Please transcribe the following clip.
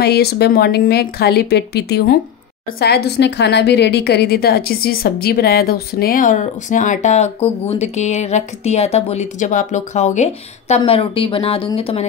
मैं ये सुबह मॉर्निंग में खाली पेट पीती हूँ। और शायद उसने खाना भी रेडी कर ही दिया था, अच्छी सी सब्जी बनाया था उसने, और उसने आटा को गूंद के रख दिया था। बोली थी जब आप लोग खाओगे तब मैं रोटी बना दूंगी। तो मैंने।